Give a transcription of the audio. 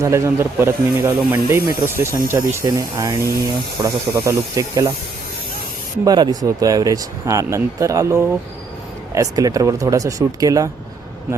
झाल्यानंतर परत मी निघालो मंडई मेट्रो स्टेशनच्या दिशेने आणि थोडासा स्वतःचा लुक चेक केला, बरा दिसत होतो ॲव्हरेज. हां, नंतर आलो एस्केलेटरवर, थोडासा शूट केला.